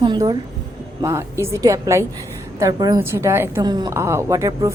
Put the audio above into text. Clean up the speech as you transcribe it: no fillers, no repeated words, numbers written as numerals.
সুন্দর, easy to apply. তারপরে হচ্ছে এটা একদম ওয়াটারপ্রুফ।